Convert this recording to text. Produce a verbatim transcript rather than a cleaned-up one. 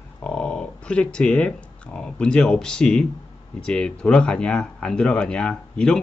어, 프로젝트에 어, 문제 없이 이제 돌아가냐 안 돌아가냐 이런.